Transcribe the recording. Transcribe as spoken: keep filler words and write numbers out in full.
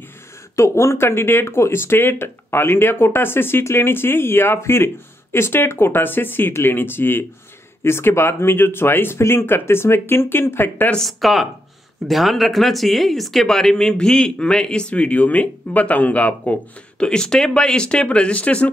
तो उन कैंडिडेट को state all India quota से सीट लेनी चाहिए या फिर स्टेट कोटा से सीट लेनी चाहिए। इसके बाद में जो चॉइस फिलिंग करते समय किन किन फैक्टर्स का ध्यान रखना चाहिए, इसके बारे में भी मैं इस वीडियो में बताऊंगा आपको। तो step by step registration.